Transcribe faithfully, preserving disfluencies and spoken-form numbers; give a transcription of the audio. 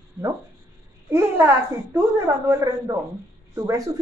¿No? Y la actitud de Manuel Rendón, tú ves su